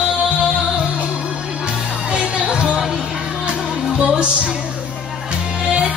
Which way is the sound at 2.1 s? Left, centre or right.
Right.